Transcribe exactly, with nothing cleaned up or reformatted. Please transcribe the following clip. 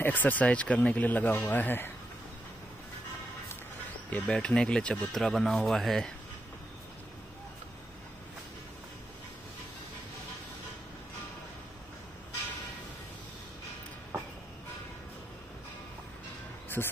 Exercise करने के लिए लगा हुआ है। ये बैठने के लिए चबूतरा बना हुआ है।